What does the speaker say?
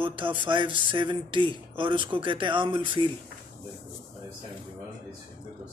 वो था 570 और उसको कहते हैं आमुल फील। बिल्कुल, 571 ईस्वी, बिल्कुल।